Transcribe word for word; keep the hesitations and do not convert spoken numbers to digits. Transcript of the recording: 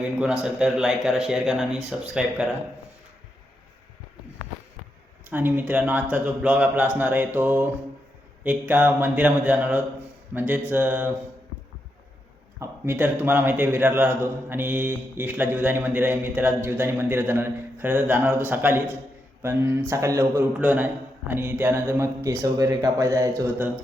नवीन कोण असेल तर लाईक करा, शेअर करा आणि सबस्क्राईब करा. आणि मित्रांनो, आजचा जो ब्लॉग आपला असणार आहे तो एका मंदिरामध्ये जाणार आहोत. म्हणजेच अं, मी तर तुम्हाला माहिती आहे विरारला राहतो आणि ईस्टला जीवदानी मंदिर आहे. मी तर आज जीवदानी मंदिरात जाणार आहे. खरं तर जाणार होतो सकाळीच, पण सकाळी लवकर उठलो नाही आणि त्यानंतर मग केस वगैरे कापायला जायचं होतं.